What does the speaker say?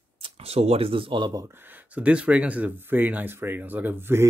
So what is this all about? So this fragrance is a very nice fragrance, like a very,